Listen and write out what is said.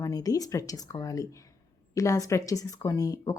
అనేది స్ప్రెడ్ చేసుకోవాలి. ఇలా స్ప్రెడ్ చేసేసుకొని ఒక